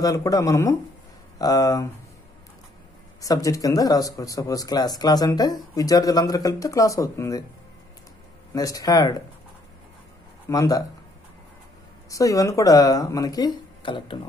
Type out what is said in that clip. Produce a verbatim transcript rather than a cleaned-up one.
పదాలు కూడా మనము సబ్జెక్ట్ కింద రాసుకోవచ్చు. Suppose class, class అంటే విద్యార్థులందరూ కలిపితే క్లాస్ అవుతుంది. నెక్స్ట్ హ్యాడ్, మంద. సో ఇవన్నీ కూడా మనకి కలెక్ట్.